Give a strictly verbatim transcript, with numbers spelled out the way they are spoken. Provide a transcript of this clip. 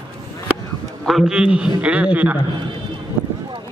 ᱜᱳᱞᱠᱤ ᱮᱲᱮ ᱦᱚᱪᱚᱭᱮᱱᱟ।